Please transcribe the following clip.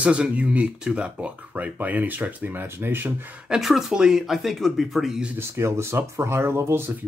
This isn't unique to that book, right, by any stretch of the imagination. And truthfully, I think it would be pretty easy to scale this up for higher levels if you